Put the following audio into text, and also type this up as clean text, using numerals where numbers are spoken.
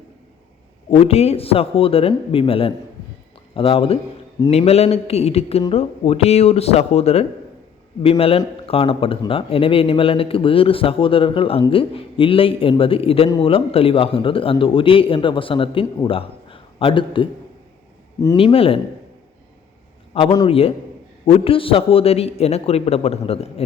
ஒரே சகோதரன் விமலன். அதாவது நிமலனுக்கு இருக்கின்ற ஒரே ஒரு சகோதரன் விமலன் காணப்படுகின்றான். எனவே நிமலனுக்கு வேறு சகோதரர்கள் அங்கு இல்லை என்பது இதன் மூலம் தெளிவாகின்றது, அந்த ஒரே என்ற வசனத்தின் ஊடாக. அடுத்து நிமலன் அவனுடைய ஒரு சகோதரி என குறிப்பிடப்படுகின்றது.